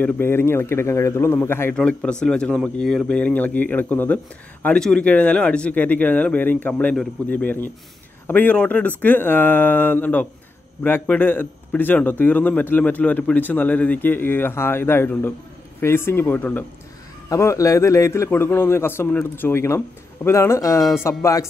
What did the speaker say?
ഒരു ബെയറിങ് ഇളക്കിയെടുക്കാൻ കഴിയത്തുള്ളൂ. നമുക്ക് ഹൈഡ്രോളിക് പ്രസ്സിൽ വെച്ചിട്ട് നമുക്ക് ഈ ഒരു ബെയറിങ് ഇളക്കി എടുക്കുന്നത്. അടിച്ചൂരി കഴിഞ്ഞാലും അടിച്ച് കയറ്റി കഴിഞ്ഞാലും ബെയറിങ് കംപ്ലൈൻറ്റ് വരും, പുതിയ ബെയറിങ്. അപ്പോൾ ഈ റോട്ടറി ഡിസ്ക് ഉണ്ടോ, ബ്രേക്ക് പാഡ് പിടിച്ചുണ്ടോ, തീർന്ന് മെറ്റലുമായിട്ട് പിടിച്ച് നല്ല രീതിക്ക് ഇതായിട്ടുണ്ട്, ഫേസിങ് പോയിട്ടുണ്ട്. അപ്പോൾ ഇത് ലേത്തിൽ കൊടുക്കണമെന്ന് കസ്റ്റമറിന്റെ അടുത്ത് ചോദിക്കണം. അപ്പോൾ ഇതാണ് സബ്.